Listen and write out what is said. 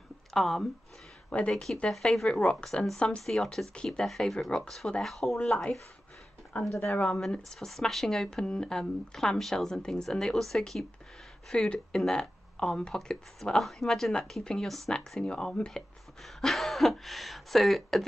arm, where they keep their favourite rocks, and some sea otters keep their favourite rocks for their whole life under their arm, and it's for smashing open clamshells and things. And they also keep food in their arm pockets as well. Imagine that, keeping your snacks in your armpits. So